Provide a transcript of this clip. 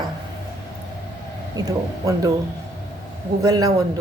ಇದು ಒಂದು ಗೂಗಲ್ನ ಒಂದು.